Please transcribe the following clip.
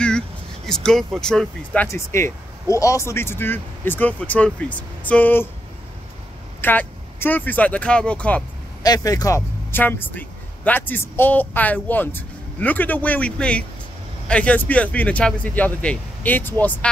Do is go for trophies. That is it. All Arsenal need to do is go for trophies. So, trophies like the Carabao Cup, FA Cup, Champions League. That is all I want. Look at the way we played against PSV in the Champions League the other day. It was